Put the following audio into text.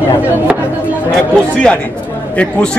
कोसी आरी। एक कोसी।